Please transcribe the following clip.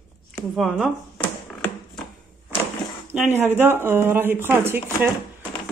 Voilà، يعني هكذا راهي pratique خير.